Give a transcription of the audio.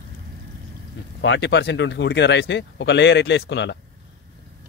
40% ఉడికిన రైస్ని ఒక లేయర్ ఎట్లా వేసుకున్నా.